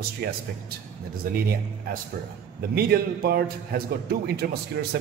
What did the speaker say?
Posterior aspect, that is the linea aspera. The medial part has got two intermuscular